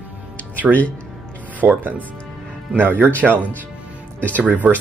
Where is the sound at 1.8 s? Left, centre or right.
Right.